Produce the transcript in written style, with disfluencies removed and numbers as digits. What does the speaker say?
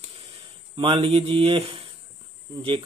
मान लीजिए।